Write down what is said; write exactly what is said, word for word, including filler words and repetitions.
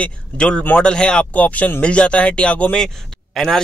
जो मॉडल है आपको ऑप्शन मिल जाता है टियागो में। N R.